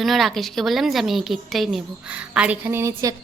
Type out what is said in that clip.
জন্য রাকেশকে বললাম যে আমি এই কেকটাই নেব। আর এখানে এনেছি।